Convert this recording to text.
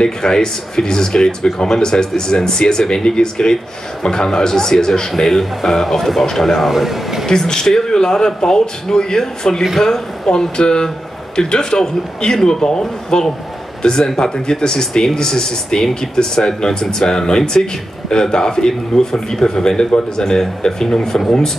Kreis für dieses Gerät zu bekommen. Das heißt, es ist ein sehr, sehr wendiges Gerät. Man kann also sehr, sehr schnell auf der Baustelle arbeiten. Diesen Stereolader baut nur ihr von Liebherr und den dürft auch ihr nur bauen. Warum? Das ist ein patentiertes System. Dieses System gibt es seit 1992, darf eben nur von Liebherr verwendet werden. Das ist eine Erfindung von uns.